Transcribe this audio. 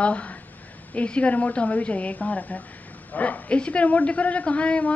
AC का remote तो हमें भी चाहिए, कहाँ रखा है एसी का रिमोट? दिखो ना कहाँ है वहाँ।